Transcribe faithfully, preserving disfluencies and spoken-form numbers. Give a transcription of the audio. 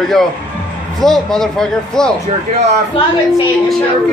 We go. Float, motherfucker, float. Jerk it off. Levitate. Jerk.